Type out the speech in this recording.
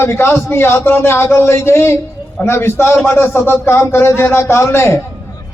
વિકાસની યાત્રાને આગળ લઈ જઈ અને વિસ્તાર માટે સતત કામ કરે છે, એના કારણે.